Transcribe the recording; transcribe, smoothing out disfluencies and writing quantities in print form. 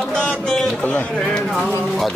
निकलना है।